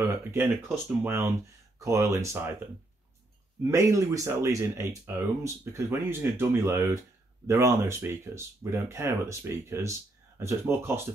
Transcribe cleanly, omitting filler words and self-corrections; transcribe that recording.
Again, a custom wound coil inside them. Mainly we sell these in 8 ohms because when using a dummy load, there are no speakers. We don't care about the speakers, and so it's more cost